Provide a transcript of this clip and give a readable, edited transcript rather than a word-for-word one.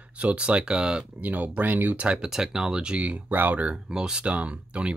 So it's like a, you know, brand new type of technology router. Most don't even